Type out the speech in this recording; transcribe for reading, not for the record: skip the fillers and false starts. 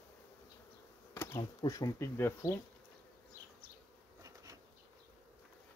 Am făcut și un pic de fum.